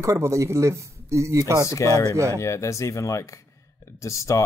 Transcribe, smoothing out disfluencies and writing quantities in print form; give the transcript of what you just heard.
Incredible that you can live. You can't It's scary, man. Yeah, there's even like the start.